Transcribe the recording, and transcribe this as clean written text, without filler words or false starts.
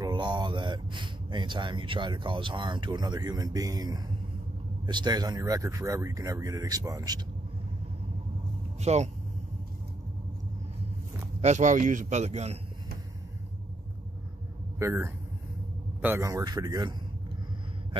Law that anytime you try to cause harm to another human being, it stays on your record forever. You can never get it expunged. So that's why we use a pellet gun. Figure pellet gun works pretty good.